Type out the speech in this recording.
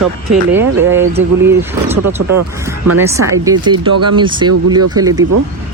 সব ফেলে যেগুলি ছোট ছোট মানে সাইডে যে ডগা মিলছে ওগুলিও ফেলে দিব।